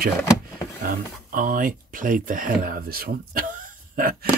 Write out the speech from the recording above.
Joke. I played the hell out of this one.